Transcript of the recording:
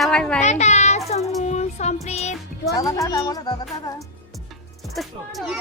Bye bye. Tata Sonu, Sampreet. দাদা tata বলো, দাদা টাটা।